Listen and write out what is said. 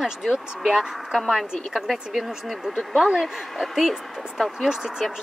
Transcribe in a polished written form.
Ждет тебя в команде. И когда тебе нужны будут баллы, ты столкнешься тем же.